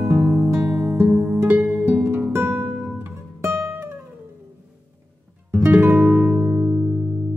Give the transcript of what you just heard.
(no speech)